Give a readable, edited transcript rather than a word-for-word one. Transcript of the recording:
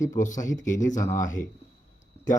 प्रोत्साहित केले जाणार आहे. त्या.